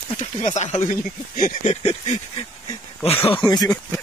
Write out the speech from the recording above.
Aduh, masalah lu ini. Wow,